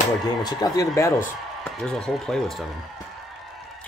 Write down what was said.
Boy Game, and check out the other battles. There's a whole playlist of them.